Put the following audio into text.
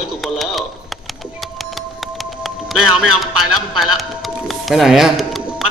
ถูกคนแล้ว ไม่เอาไม่เอามันไปแล้วมันไปแล้ว ไปไหนอะ